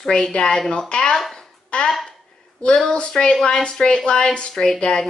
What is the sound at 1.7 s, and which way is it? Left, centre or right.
Speech, left.